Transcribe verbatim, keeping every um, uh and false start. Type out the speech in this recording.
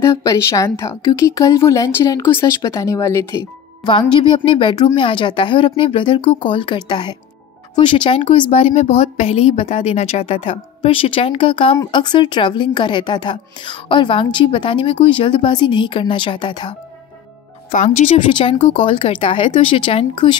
परेशान था क्योंकि कल वो लैंचरैन को सच बताने वाले थे। वांग जी भी अपने बेडरूम में आ जाता है और अपने ब्रदर को कॉल करता है। वो शिचैन को इस बारे में बहुत पहले ही बता देना चाहता था, पर शिचैन का काम अक्सर ट्रैवलिंग का रहता था और वांग जी बताने में कोई जल्दबाजी नहीं करना चाहता था। वांग जी जब शिचैन को कॉल करता है तो शिचैन खुश।